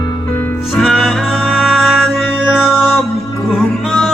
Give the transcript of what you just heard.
산을 넘고.